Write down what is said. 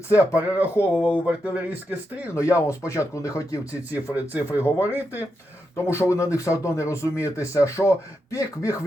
Це перераховували в артилерійське стрільно. Я вам спочатку не хотів ці цифри говорити, тому що ви на них все одно не розумієтеся, що пік міг.